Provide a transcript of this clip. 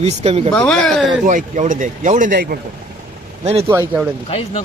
20 कमी करतो. 71 तू ऐक, एवढं द्या, एवढं द्या, ऐक फक्त. नाही नाही, तू ऐक, एवढं दे. काहीच.